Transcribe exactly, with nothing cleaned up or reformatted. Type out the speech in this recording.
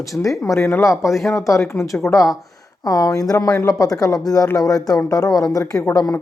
వచ్చింది. మరి ఈ నెల పదిహేనో తారీఖు నుంచి కూడా ఇందిరమ్మ ఇండ్ల పథక లబ్ధిదారులు ఎవరైతే ఉంటారో వారందరికీ కూడా మనకు.